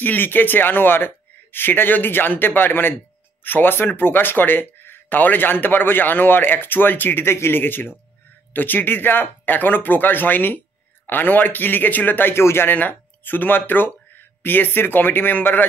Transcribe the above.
কি লিখেছে আনোয়ার সেটা যদি জানতে পারে, মানে সবার সামনে প্রকাশ করে, তাহলে জানতে পারবো যে আনোয়ার অ্যাকচুয়াল চিঠিতে কী লিখেছিল। তো চিঠিটা এখনও প্রকাশ হয়নি, আনোয়ার কী লিখেছিল তাই কেউ জানে না, শুধুমাত্র পিএসসির কমিটি মেম্বাররা।